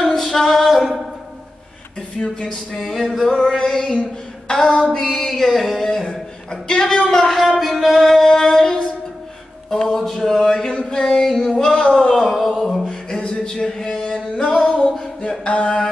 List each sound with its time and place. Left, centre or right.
0.0 s music: centre
2.2 s mantra: left
2.7 s music: centre
5.0 s music: centre
6.5 s speech: centre
7.7 s music: centre
9.7 s a sound: centre
12.8 s a sound: left
15.4 s mantra: left